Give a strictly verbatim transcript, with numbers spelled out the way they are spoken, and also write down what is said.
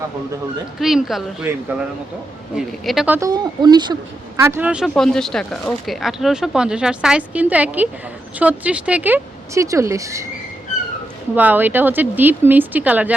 হলদে হলদে। Cream colour. Cream কালারের মতো। ওকে, এটা কত? উনিশশো আঠারোশো পঞ্চাশ টাকা। ওকে, আঠারোশো পঞ্চাশ। আর সাইজ কিন্তু একই, ছত্রিশ থেকে ছিচল্লিশ। ওয়াও, এটা হচ্ছে ডিপ মিষ্টি কালার।